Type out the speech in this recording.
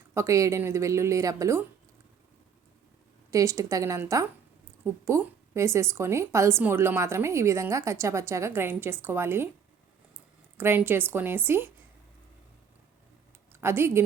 ఒక 7-8 వెల్లుల్లి రెబ్బలు, టేస్ట్కి తగినంత ఉప్పు వేసేసుకొని పల్స్ మోడ్లో మాత్రమే ఈ విధంగా కచ్చాపచ్చాగా గ్రైండ్ చేసుకోవాలి. గ్రైండ్ చేసుకొనేసి అది.